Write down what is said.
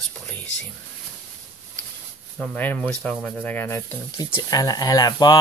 Poliisi. No mä en muista, onko mä tätäkään näyttänyt. Vitsi, älä, älä vaan.